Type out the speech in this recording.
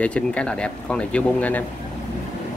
Vệ sinh cái là đẹp, con này chưa bung nha anh em.